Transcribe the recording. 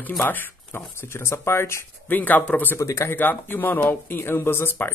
Aqui embaixo, ó, você tira essa parte, vem cabo para você poder carregar e o manual em ambas as partes.